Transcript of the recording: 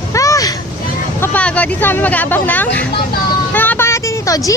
Ah! Kapagod. Dito kami mag-aabang ng... Anong abang natin dito? G?